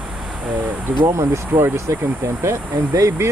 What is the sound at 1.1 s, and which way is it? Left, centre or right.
Speech, right.